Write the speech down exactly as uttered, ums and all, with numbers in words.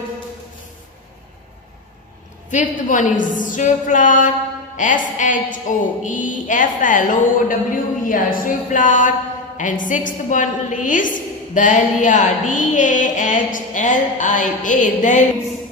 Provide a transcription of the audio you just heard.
Fifth one is shoe flower, S H O E F L O W E R, shoe flower. And sixth one is Dahlia, D A H L I A, Dahlia.